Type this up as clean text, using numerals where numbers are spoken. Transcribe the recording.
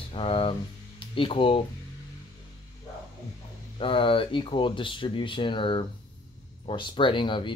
Equal distribution or spreading of